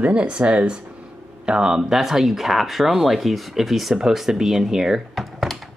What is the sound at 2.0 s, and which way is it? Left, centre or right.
Speech, centre.